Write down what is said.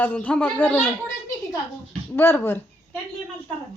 अजून थांबा, गरम आहे. लाकूडच नेती का गं? बर बर. त्यांनी मला त्रास.